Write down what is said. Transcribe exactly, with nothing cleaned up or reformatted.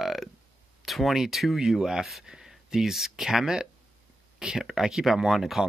twenty-two U F, these Kemet, I keep on wanting to call